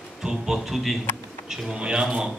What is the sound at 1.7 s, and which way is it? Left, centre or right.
Speech, centre.